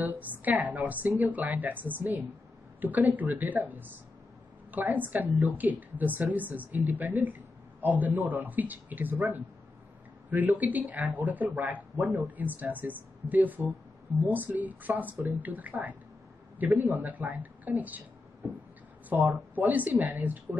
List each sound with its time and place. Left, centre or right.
0.0 s a woman's voice: right
19.0 s a woman's voice: right